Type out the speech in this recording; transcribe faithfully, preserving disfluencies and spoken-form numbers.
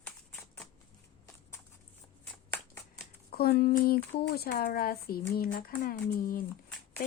คนมีคู่ชาวราศีมีนลัคนามีน